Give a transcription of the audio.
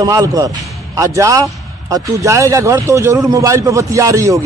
इस्तेमाल कर आ जा, और तू जाएगा घर तो जरूर मोबाइल पे बतिया रही होगी।